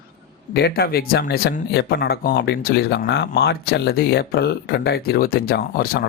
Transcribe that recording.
Date of examination எப்போ நடக்கும் அப்படின்னு சொல்லியிருக்காங்கன்னா, மார்ச் அல்லது ஏப்ரல் 2025ஆம் வருஷம்.